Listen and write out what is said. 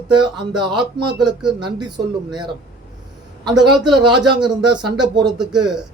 அந்த ஆத்மாக்களுக்கு நன்றி சொல்லும் நேரம். அந்த காலத்தில் ராஜாங்க இருந்தால் சண்டை போடுறதுக்கு.